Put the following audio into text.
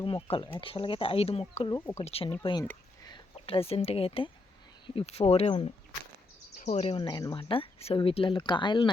మొక్కలు యాక్చువల్గా అయితే 5 మొక్కలు, ఒకటి చనిపోయింది. ప్రజెంట్గా అయితే ఈ ఫోరే ఉన్నాయన్నమాట. సో వీటిలలో కాయలు.